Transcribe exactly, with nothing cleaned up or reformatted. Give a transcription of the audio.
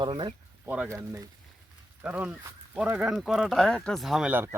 ধরনের পরাগায়ন নেই, কারণ পরাগায়ন করাটা একটা ঝামেলার কাজ।